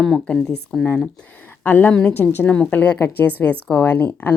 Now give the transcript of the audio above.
ముక్కని తీసుకున్నాను. అల్లంని చిన్న చిన్న ముక్కలుగా కట్ చేసి వేసుకోవాలి.